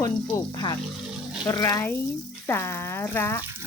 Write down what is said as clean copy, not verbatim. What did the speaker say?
คนปลูกผัก ไร้สาระ